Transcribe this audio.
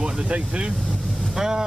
Want to take two?